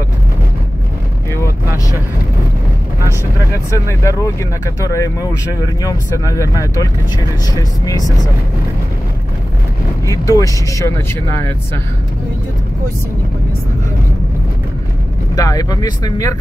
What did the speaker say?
И вот наши драгоценные дороги, на которые мы уже вернемся, наверное, только через 6 месяцев. И дождь еще начинается. Идет к осени по местным меркам. Да, и по местным меркам.